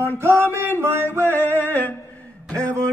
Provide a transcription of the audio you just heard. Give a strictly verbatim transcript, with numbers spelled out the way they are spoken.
Coming my way. Never.